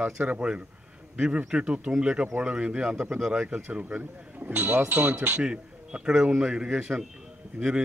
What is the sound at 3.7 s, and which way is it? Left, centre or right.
Speech, right.